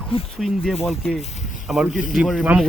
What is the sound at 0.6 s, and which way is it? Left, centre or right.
Speech, centre.